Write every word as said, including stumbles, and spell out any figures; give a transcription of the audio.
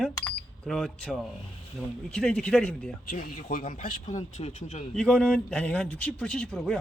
그렇죠. 기다 이제 기다리시면 돼요. 지금 이게 거의 한 팔십 퍼센트 충전. 이거는 아니, 이거 한 육십 퍼센트 칠십 퍼센트고요.